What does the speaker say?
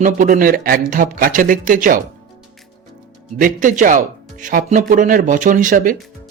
পূরণের এক ধাপ কাছে দেখতে চাও? দেখতে চাও স্বপ্ন পূরণের বছর হিসাবে?